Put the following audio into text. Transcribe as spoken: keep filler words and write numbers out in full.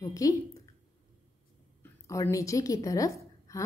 Okay, और नीचे की तरफ हम।